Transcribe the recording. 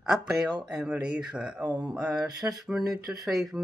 April en we leven om 6 minuten, 7.